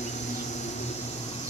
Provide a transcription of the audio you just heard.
(no speech)